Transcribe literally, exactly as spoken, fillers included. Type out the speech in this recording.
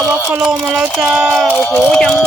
Buffalo มาแล้วจ้า โอ้โห ยัง